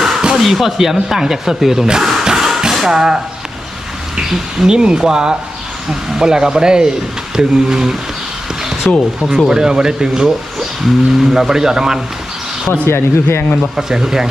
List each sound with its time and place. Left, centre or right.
0.0 s a sound: centre
0.3 s speech: centre
4.2 s speech: centre
8.9 s speech: centre
9.5 s speech: centre
12.9 s speech: left
13.7 s speech: centre